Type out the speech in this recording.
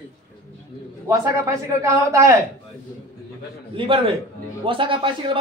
वसा का पायसीकरण कहाँ होता है? लीवर में। वसा का पायसीकरण।